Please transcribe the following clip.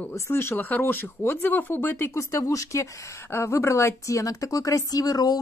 Слышала хороших отзывов об этой кустовушке. Выбрала оттенок такой красивый,